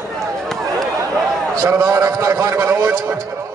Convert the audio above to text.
Sardar Akhtar Khan Baloch.